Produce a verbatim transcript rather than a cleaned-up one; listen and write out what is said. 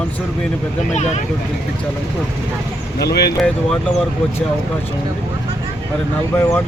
మన్సూర్ బీని పెద్ద మెజార్టీతో గెలిపించాలని కోరుకుంటున్నాను. నలభై ఐదు వార్డుల వరకు వచ్చే అవకాశం ఉంది. మరి నలభై వార్డుల.